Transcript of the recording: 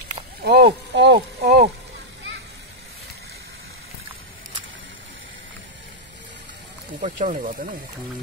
ओ ओ ओ ऊपर चढ़ नहीं पाते ना।